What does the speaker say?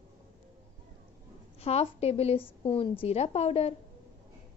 Half table spoon ज़ीरा powder.